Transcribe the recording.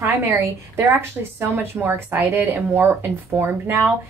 Primary, they're actually so much more excited and more informed now.